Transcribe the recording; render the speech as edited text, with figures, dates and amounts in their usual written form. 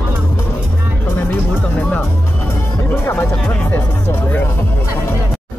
ตรงนั้นไม่บูธตรงนั้นแบบ นี่เพิ่งกลับมาจากฝรั่งเศสสดๆเลยอะ